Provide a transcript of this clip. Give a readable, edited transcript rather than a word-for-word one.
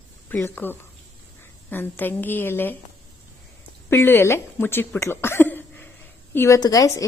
ಪಿಳ್ಕು ನನ್ನ ತಂಗಿ ಎಲೆ, ಪಿಳ್ಳು ಎಲೆ ಮುಚ್ಚಿಕ್ಬಿಟ್ಲು ಇವತ್ತು ಗೈಸ್.